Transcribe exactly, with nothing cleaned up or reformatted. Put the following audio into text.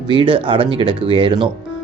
വീട് അടഞ്ഞു കിടക്കുകയായിരുന്നു.